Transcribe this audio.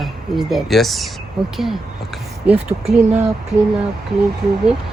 Is dead. Yes. Okay. Okay. You have to clean up, clean up, clean, clean, clean.